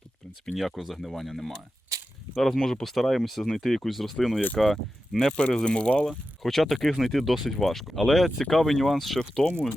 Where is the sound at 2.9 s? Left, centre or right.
Centre.